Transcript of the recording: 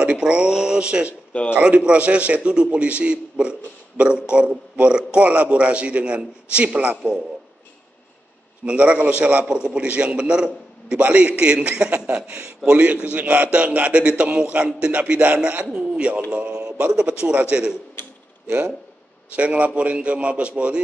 Diproses. Betul. Kalau diproses, saya tuduh polisi berkolaborasi dengan si pelapor. Sementara kalau saya lapor ke polisi yang benar, dibalikin. Polisi nggak ada ditemukan tindak pidana. Aduh ya Allah, baru dapat surat saya itu. Ya, saya ngelaporin ke Mabes Polri.